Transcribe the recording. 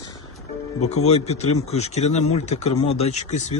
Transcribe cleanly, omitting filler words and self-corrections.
Боковою підтримкою, шкіряне мультикермо, датчики світла.